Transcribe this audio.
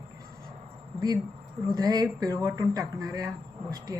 अगदी हृदय पिळवटून टाकणाऱ्या गोष्टी.